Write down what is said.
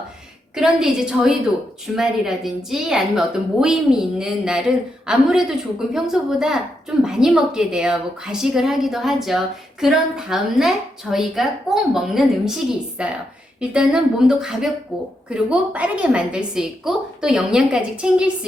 그런데 이제 저희도 주말이라든지 아니면 어떤 모임이 있는 날은 아무래도 조금 평소보다 좀 많이 먹게 돼요. 뭐 과식을 하기도 하죠. 그런 다음날 저희가 꼭 먹는 음식이 있어요. 일단은 몸도 가볍고 그리고 빠르게 만들 수 있고 또 영양까지 챙길 수